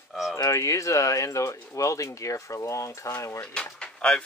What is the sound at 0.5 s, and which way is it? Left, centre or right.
Speech, left.